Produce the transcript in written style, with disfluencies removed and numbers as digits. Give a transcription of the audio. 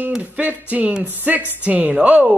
15, 16. Oh,